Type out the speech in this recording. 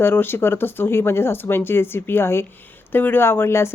दरवर्षी करत असतो. ही माझ्या सासूबाईंची रेसिपी आहे. तर व्हिडिओ आवडला असेल.